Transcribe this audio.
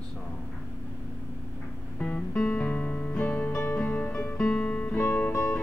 Song.